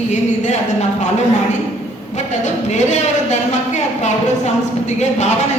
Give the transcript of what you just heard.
ಏನಿದೆ ಅದನ್ನು ಫಾಲೋ ಮಾಡಿ. ಬಟ್ ಅದು ಬೇರೆಯವರ ಧರ್ಮಕ್ಕೆ ಅಥವಾ ಅವರ ಸಂಸ್ಕೃತಿಗೆ ಭಾವನೆ.